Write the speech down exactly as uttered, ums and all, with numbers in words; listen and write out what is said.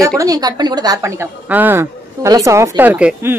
கூட நீங்க கட் பண்ணி கூட வேர் பண்ணிக்கலாம். ஆ, நல்லா சாஃப்டா இருக்கு.